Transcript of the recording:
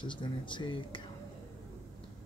Is going to take.